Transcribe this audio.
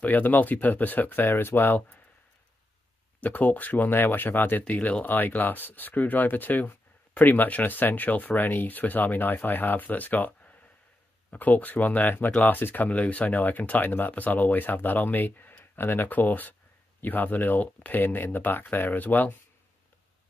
But you have the multi-purpose hook there as well. The corkscrew on there, which I've added the little eyeglass screwdriver to. Pretty much an essential for any Swiss Army knife I have that's got a corkscrew on there. My glasses come loose, I know I can tighten them up, as I'll always have that on me. And then of course you have the little pin in the back there as well.